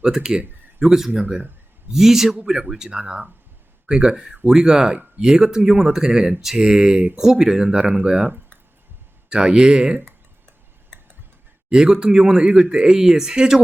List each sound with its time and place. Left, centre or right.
0.0 s speech: centre
1.2 s speech: right
1.9 s speech: centre
9.3 s speech: centre
11.7 s speech: centre